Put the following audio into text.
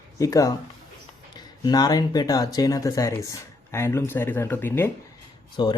ఇక నారాయణపేట చేనేత శారీస్, హ్యాండ్లూమ్ శారీస్ అంటారు దీన్ని. సో